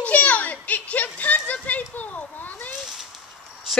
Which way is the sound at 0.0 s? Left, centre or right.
Left.